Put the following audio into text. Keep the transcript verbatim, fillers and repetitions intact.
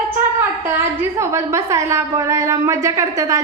छान वाटतं आजी सोबत बसायला, बोलायला, मजा करतात.